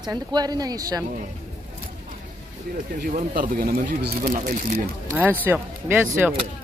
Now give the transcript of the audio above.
عندك واعرين هشام. كنجيبها المطردق، أنا ما نجيب الزبل نعطي ال client. Bien sûr، bien sûr.